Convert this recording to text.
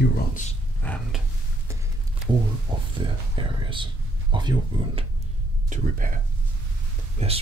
Neurons and all of the areas of your wound to repair. Yes.